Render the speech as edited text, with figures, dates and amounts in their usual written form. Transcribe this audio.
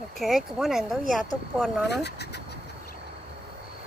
Ok, kuv muab daim ntaub yas tuaj pua no na.